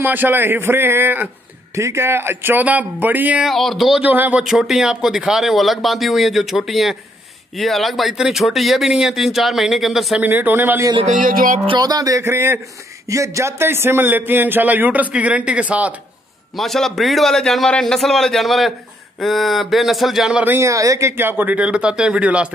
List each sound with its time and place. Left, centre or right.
0.0 s a man's voice: right
1.8 s a man's voice: right
3.4 s speech: centre
4.0 s a man's voice: right
4.4 s speech: centre
10.2 s a man's voice: right
11.8 s a man's voice: right; by 15.9 s centre
16.5 s speech: centre
20.6 s speech: right
21.1 s speech: right